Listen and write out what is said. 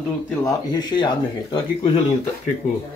Do tilápia recheado, minha gente. Olha que coisa linda ficou.